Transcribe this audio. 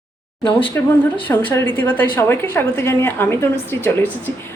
নমস্কার বন্ধুরা, সংসারের রীতিকথায় সবাইকে স্বাগত জানিয়ে আমি তনুশ্রী চলে এসেছি।